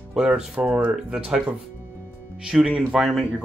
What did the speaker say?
Whether it's for the type of shooting environment you're